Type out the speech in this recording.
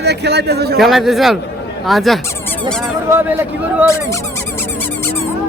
খেলাইতেছেন? আচ্ছা। কি করবো?